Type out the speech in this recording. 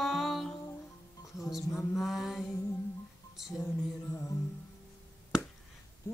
Close my mind, turn it on.